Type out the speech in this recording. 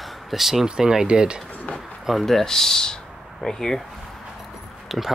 The same thing I did on this right here. I'm